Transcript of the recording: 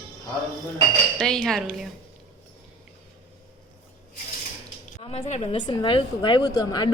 તઈ સારું લ્યો. આમાં છે ને આપણે લસણ વાવ્યું હતું, આમાં.